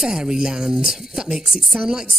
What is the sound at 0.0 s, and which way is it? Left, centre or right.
A woman's voice, centre.